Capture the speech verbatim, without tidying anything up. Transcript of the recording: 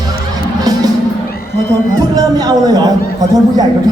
ขอโทษครับ เพิ่งเริ่มไม่เอาเลยเหรอ ขอโทษผู้ใหญ่ทุกท่าน